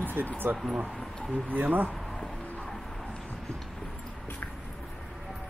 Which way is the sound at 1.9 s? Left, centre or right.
Centre.